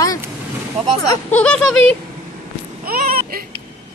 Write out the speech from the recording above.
我包上。我包烧饼。